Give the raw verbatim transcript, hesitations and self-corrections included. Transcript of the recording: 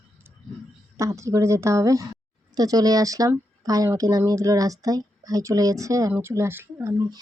তাড়াতাড়ি করে যেতে হবে। তো চলে আসলাম, ভাই আমাকে নামিয়ে দিল রাস্তায়। ভাই চলে গেছে, আমি চলে আসলাম। আমি।